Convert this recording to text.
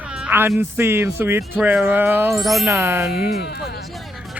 Unseen Sweet Travel เท่านั้น คนนี้ชื่ออะไรนะคะ